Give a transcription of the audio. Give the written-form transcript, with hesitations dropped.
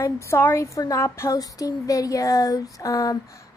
I'm sorry for not posting videos.